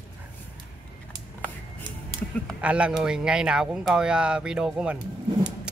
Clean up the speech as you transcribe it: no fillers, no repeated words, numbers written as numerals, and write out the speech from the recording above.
Anh là người ngày nào cũng coi video của mình.